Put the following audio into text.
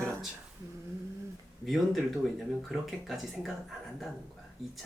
그렇죠. 미혼들도 왜냐면 그렇게까지 생각은 안 한다는 거야. 2차.